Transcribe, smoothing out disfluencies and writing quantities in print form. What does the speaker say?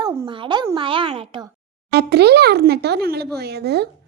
ഉമ്മയുടെ ഉമ്മായാണ് കേട്ടോ. രാത്രിയിലായിരുന്നു കേട്ടോ ഞങ്ങൾ പോയത്.